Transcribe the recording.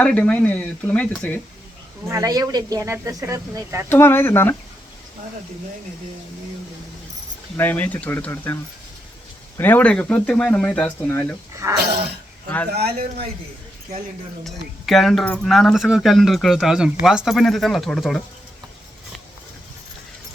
मराठी महिने तुला माहिती आहे सगळे? मला एवढे ध्यानातच राहत नाहीत आता. तुम्हाला माहिती आहे नाना? मराठी नाही, नाही, ते नाही एवढं नाही. नाही माहिती थोडं थोडं त्यांना, पण एवढे का प्रत्येक महिना माहिती असतो ना आलो. हा. फक्त आल्यावर माहिती आहे कॅलेंडर मध्ये. कॅलेंडर नानाला सगळं कॅलेंडर कळतं, अजून वाचता पण येतं त्यांना थोडं थोडं.